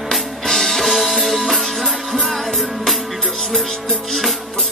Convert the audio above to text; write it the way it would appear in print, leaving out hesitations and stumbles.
You don't feel much like riding, you just wish the trip was.